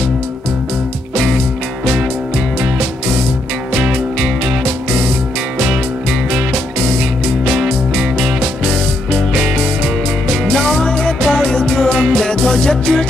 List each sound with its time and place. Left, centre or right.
3.8 s music: centre
7.5 s music: centre
11.2 s music: centre
11.9 s music: centre
12.3 s music: left